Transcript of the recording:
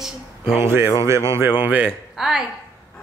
Vamos ver, vamos ver, vamos ver, vamos ver. Ai.